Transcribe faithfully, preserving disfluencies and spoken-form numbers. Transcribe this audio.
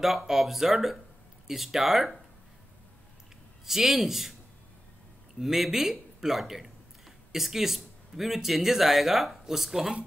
The observed star change may be plotted. इसकी speed changes आएगा, उसको हम।